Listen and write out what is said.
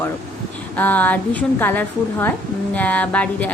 আর ভীষণ কালারফুল হয় বাড়ির।